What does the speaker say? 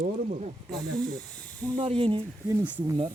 Doğru mu? Bunlar yeni, yeni uçtu bunlar.